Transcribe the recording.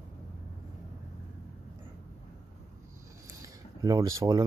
Luego les.